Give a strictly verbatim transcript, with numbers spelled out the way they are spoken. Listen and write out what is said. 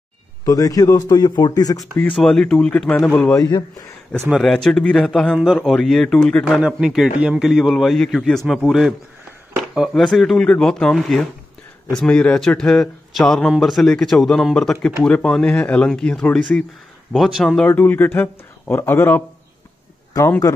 तो देखिए दोस्तों, ये छियालीस पीस वाली टूल किट मैंने बुलवाई है। इसमें रैचेट भी रहता है अंदर, और ये टूल किट मैंने अपनी के टी एम के लिए बुलवाई है क्योंकि इसमें पूरे आ, वैसे ये टूल किट बहुत काम की है। इसमें ये रैचेट है, चार नंबर से लेके चौदह नंबर तक के पूरे पाने हैं, एलन की है थोड़ी सी। बहुत शानदार टूल किट है। और अगर आप काम कर।